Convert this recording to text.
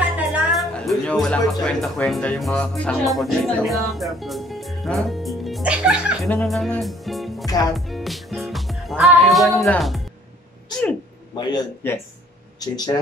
Na lang. Alam nyo, wala kakwenta-kwenta yung mga kasama ko dito. Ha? Yun na naman. Cat. Parang ewan lang. Marian. Yes. Change na.